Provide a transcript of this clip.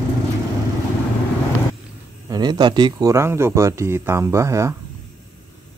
Ini tadi kurang, coba ditambah ya.